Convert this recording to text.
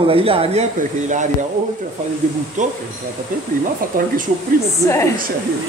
Da Ilaria, perché Ilaria, oltre a fare il debutto, che è entrata per prima, ha fatto anche il suo primo punto in serie.